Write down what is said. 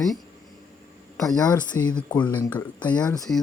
தயார் செய்து கொள்ளுங்கள். தயார் செய்து.